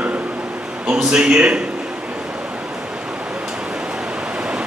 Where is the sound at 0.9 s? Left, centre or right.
Centre.